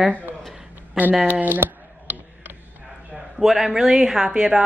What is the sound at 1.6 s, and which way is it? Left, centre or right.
Speech, right.